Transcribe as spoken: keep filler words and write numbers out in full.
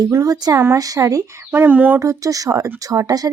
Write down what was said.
এগুলো হচ্ছে আমার শাড়ি, মানে মোট হচ্ছে ছটা শাড়ি।